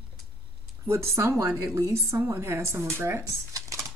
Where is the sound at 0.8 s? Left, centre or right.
Right.